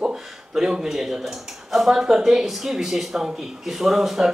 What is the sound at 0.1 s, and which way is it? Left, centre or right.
Speech, centre.